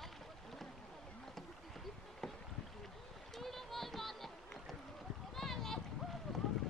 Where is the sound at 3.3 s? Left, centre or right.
Centre.